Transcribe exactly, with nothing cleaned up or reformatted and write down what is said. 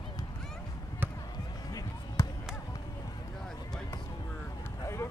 Yeah, his bike's over.